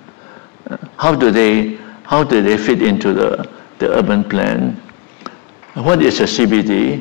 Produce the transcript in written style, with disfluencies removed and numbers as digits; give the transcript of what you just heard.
How do they fit into the urban plan? What is a CBD?